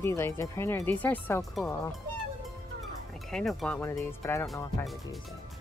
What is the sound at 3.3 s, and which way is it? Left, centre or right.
Speech, centre.